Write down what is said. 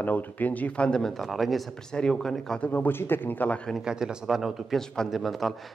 95ی fundamental ە. ڕەنگە ئێستا پرسیاری ئەو بکەن کەواتە بۆچی technical ە خوێنین کاتێ 95% fundamental؟